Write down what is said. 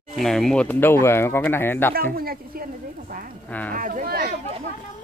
Này mua tận đâu về có cái này đặt. Đâu nhà chị Xuyên ở dưới không phải. À. Dưới.